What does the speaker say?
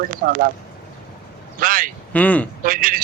লাভ ভাই। হুম। ওই যে।